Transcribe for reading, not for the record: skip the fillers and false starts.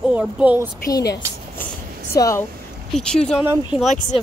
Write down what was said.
Or bull's penis. So he chews on them. He likes the